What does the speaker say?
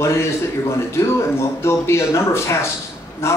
What it is that you're going to do, and there'll be a number of tasks, not